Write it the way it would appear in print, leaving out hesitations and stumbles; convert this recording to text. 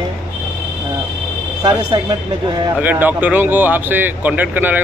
सारे सेगमेंट में जो है। अगर डॉक्टरों को आपसे कांटेक्ट करना।